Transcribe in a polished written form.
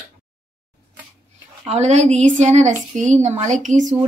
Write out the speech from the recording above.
அவ்வளோதான். இது ஈஸியான ரெசிபி. இந்த மழைக்கு சூடு.